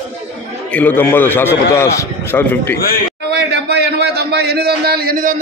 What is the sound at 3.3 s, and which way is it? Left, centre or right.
A man's voice, right.